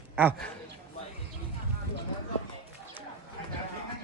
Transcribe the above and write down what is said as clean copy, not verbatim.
อ้าว